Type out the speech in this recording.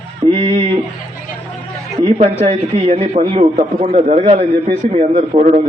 ఈ పంచాయతీకి ఇవన్నీ పనులు తప్పకుండా జరగాలని చెప్పేసి మీ అందరు కోరడం.